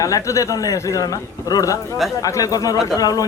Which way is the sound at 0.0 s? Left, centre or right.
Left.